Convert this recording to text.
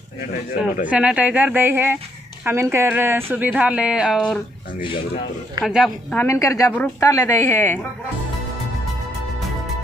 Sanitiser दे है हम इनके सुविधा ले और जब हम इनके जागरूकता ले दे है।